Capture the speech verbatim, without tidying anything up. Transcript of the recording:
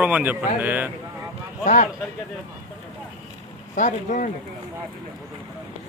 అని చెప్పండి. Sir sir చూడండి.